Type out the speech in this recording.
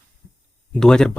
2022।